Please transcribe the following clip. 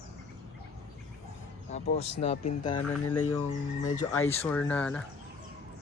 Tapos napinta na nila yung medyo eyesore na.